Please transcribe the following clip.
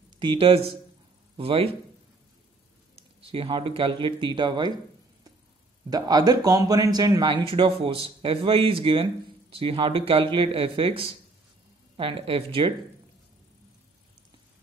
Theta is y. So you have to calculate theta y. The other components and magnitude of force, Fy is given, so you have to calculate Fx and Fz.